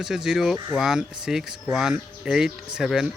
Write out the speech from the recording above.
হচ্ছে 016187।